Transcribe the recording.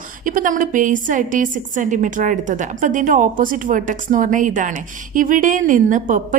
ഇപ്പം നമ്മൾ ബേസ് ആയിട്ട് ഈ 6 സെൻറ്റിമീറ്ററാണ് എടുത്തത്. അപ്പോൾ ഇതിന്റെ ഓപ്പോസിറ്റ് വേർട്ടെക്സ് എന്ന് പറഞ്ഞാൽ ഇതാണ്. ഇവിടെ നിന്ന്.